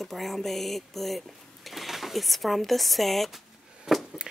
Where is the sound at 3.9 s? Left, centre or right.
Centre.